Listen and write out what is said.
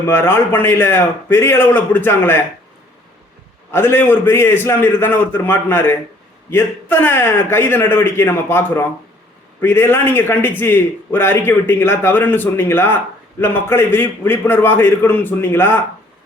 இறால் பண்ணையில் பெரிய அளவில் பிடிச்சாங்களே, அதுலேயும் ஒரு பெரிய இஸ்லாமியர் தானே ஒருத்தர் மாட்டினாரு. எத்தனை கைது நடவடிக்கை நம்ம பார்க்குறோம். இப்போ இதையெல்லாம் நீங்கள் கண்டித்து ஒரு அறிக்கை விட்டீங்களா? தவறுன்னு சொன்னீங்களா? இல்லை மக்களை விழிப்புணர்வாக இருக்கணும்னு சொன்னீங்களா?